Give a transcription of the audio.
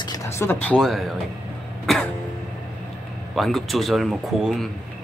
스킬 다 쏟아 부어야 해요. 완급 조절, 뭐 고음.